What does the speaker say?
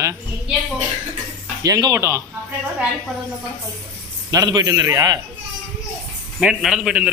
எங்கே போட்டோம்? நடந்து போயிட்டு வந்துடுறியா? நடந்து போயிட்டு.